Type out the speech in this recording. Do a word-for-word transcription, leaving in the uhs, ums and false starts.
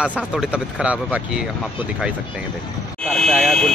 साथ थोड़ी तबीयत खराब है, बाकी हम आपको दिखाई सकते हैं। देखो पार्क पे आया।